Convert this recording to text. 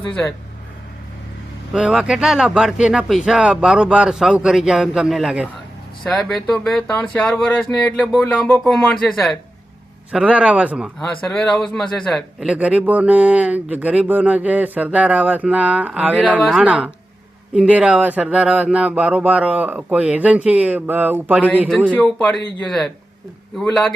છું સાહેબ. તો એવા કેટલા લાભાર્થી એના પૈસા બારોબાર સૌ કરી જાય એમ તમને લાગે છે? સાહેબ, એ તો 2, 3, 4 વર્ષને એટલે બહુ લાંબો કૌભાંડ છે સાહેબ. સરદાર આવાસમાં? હા, સર્વેર હાઉસમાં છે સાહેબ. એટલે ગરીબોના જે સરદાર આવાસના આવેલા નાણાં, ઇન્દિરા આવાસ, સરદાર આવાસના બારોબાર કોઈ એજન્સી ઉપાડી ગઈ છે એવું છે? એજન્સીઓ ઉપાડી ગયો સાહેબ, એવું લાગે.